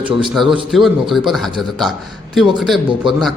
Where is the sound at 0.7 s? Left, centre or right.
Centre.